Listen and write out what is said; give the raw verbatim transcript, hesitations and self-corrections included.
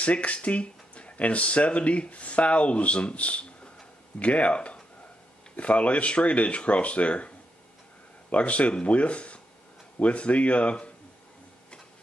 sixty and seventy thousandths gap. If I lay a straight edge across there, like I said, with, with the uh,